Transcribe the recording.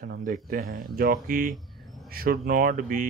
हम देखते हैं, jockey should not be.